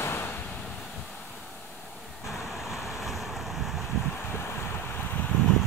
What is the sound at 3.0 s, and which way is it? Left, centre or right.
Boat, centre.